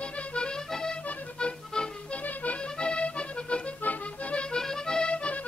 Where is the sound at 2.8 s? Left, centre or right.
Left.